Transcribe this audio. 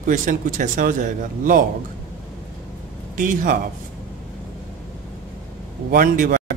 Equation कुछ ऐसा हो जाएगा, log T half 1 divide।